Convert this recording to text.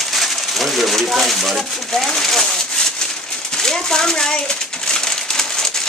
Windsor, what do you think, buddy? Yep, I'm right.